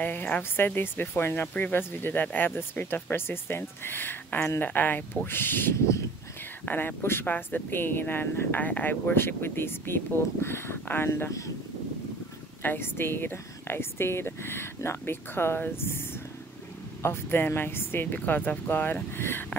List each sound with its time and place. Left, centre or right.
0.0 s speech: left
5.8 s speech: left
6.6 s speech: left
12.6 s speech: left
17.0 s speech: left